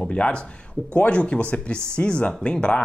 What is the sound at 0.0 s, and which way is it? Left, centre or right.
Speech, left.